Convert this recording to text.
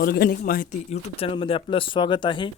Organic माहिती YouTube चॅनलमध्ये आपलं स्वागत आहे.